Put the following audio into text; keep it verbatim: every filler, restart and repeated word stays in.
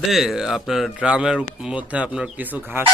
আপনার ড্রামের মধ্যে আপনার কিছু ঘাস।